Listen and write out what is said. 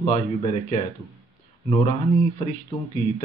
वबरकातुहू। नूरानी फरिश्तों की।